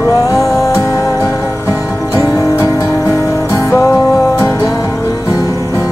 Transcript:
Right, you fall.